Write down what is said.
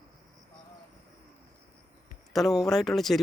തല ഓവറായിട്ടുള്ള ചെരി.